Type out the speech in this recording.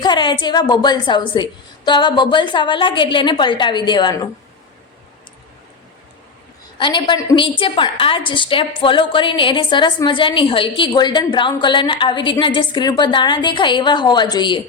દેખાઈ રહ્યા છે એવા બબલ્સ આવશે. તો આવા બબલ્સ આવવા લાગે એટલે એને પલટાવી દેવાનું અને પણ નીચે પણ આ જ સ્ટેપ ફોલો કરીને એને સરસ મજાની હલકી ગોલ્ડન બ્રાઉન કલરના આવી રીતના જે સ્ક્રીન પર દાણા દેખાય એવા હોવા જોઈએ.